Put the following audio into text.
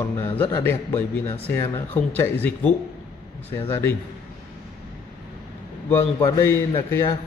Còn rất là đẹp bởi vì là xe nó không chạy dịch vụ, xe gia đình. Vâng, và đây là cái.